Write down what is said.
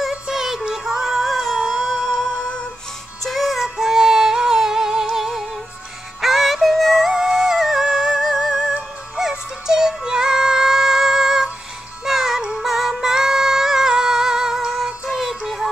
Take me home to the place I belong, West Virginia, Mountain Mama, take me home.